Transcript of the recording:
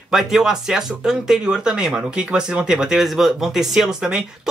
Vai ter o acesso anterior também, mano. O que que vocês vão ter? Vão ter selos também.